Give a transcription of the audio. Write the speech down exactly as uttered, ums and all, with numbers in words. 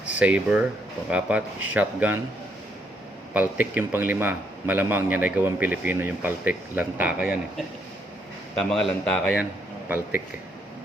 Saber, pang-apat, shotgun, paltik yung panglima. Malamang yan ay gawang Pilipino yung paltik. Lantaka yan eh. Tama nga, lantaka yan. Paltik eh.